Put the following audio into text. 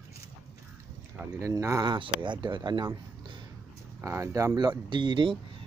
Ni nenas saya ada tanam. Dan blok D ni.